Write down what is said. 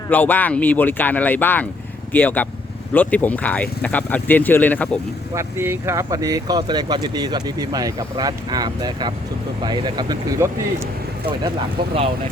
เราบ้างมีบริการอะไรบ้าง เกี่ยวกับรถที่ผมขายนะครับเอาเรียนเชิญเลยนะครับผม สวัสดีครับ วันนี้ก็แสดงความยินดีสวัสดีปีใหม่กับร้านอาร์มนะครับซุปเปอร์ไบค์นะครับนั่นคือรถที่เราเห็นด้านหลังพวกเรานะ